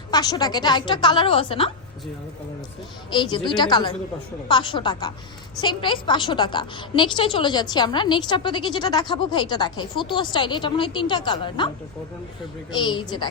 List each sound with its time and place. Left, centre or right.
0.1 s a woman's voice: centre
3.1 s a woman's voice: centre
12.7 s a woman's voice: centre